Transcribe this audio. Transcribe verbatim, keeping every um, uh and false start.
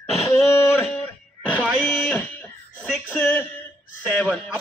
Four five six seven.